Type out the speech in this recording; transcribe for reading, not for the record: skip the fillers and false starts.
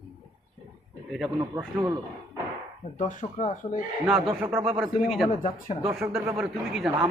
এটা কোনো প্রশ্ন হলো? দর্শকরা আসলে না, দর্শকরা ব্যাপারে তুমি কি জানো? যাচ্ছে না। দর্শকদের ব্যাপারে তুমি কি জানো?